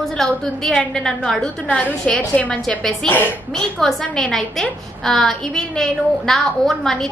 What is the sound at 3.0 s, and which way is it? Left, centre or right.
A woman's voice, centre.